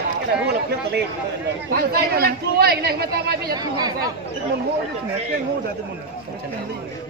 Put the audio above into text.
គេហូលភាពតលេ បានស្អីមកគ្រូឯងនេះមកតាមឲ្យវាគ្រូស្អី មុនហូរឈ្នះគេហូរដល់មុន។